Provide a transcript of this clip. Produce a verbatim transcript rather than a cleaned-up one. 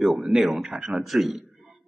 对我们的内容产生了质疑。